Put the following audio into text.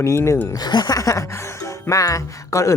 นี่หนึ่ง มาก่อนอื่น